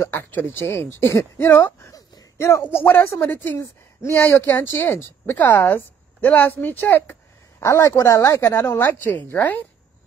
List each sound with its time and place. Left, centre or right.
0.1 s a woman's voice: left
2.6 s a woman's voice: left
7.6 s a woman's voice: left